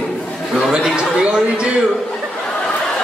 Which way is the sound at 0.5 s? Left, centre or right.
Centre.